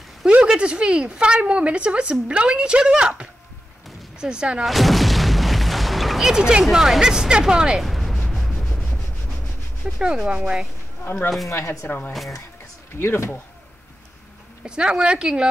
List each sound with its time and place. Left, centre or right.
0.4 s a woman's voice: centre
4.6 s artillery fire: centre
6.2 s speech: centre
7.8 s a sound: centre
9.9 s speech: centre
11.4 s speech: left
13.0 s speech: left
14.6 s speech: centre